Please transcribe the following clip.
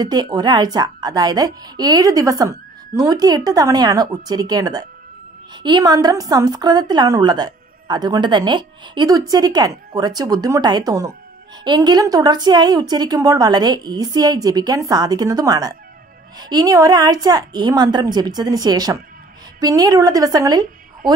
ആദ്യത്തെ ഒരാഴ്ച, അതായത് 7 ദിവസം 108 തവണയാണ് ഉച്ചരിക്കേണ്ടത്. ഈ മന്ത്രം സംസ്കൃതത്തിലാണുള്ളത്. അതുകൊണ്ട് തന്നെ ഇത് ഉച്ചരിക്കാൻ കുറച്ച് ബുദ്ധിമുട്ടായി തോന്നും. എങ്കിലും തുടർച്ചയായി ഉച്ചരിക്കുമ്പോൾ വളരെ ഈസിയായി ജപിക്കാൻ സാധിക്കുന്നതുമാണ്. ഇനി ഒരാഴ്ച ഈ മന്ത്രം ജപിച്ചതിന് ശേഷം പിന്നീടുള്ള ദിവസങ്ങളിൽ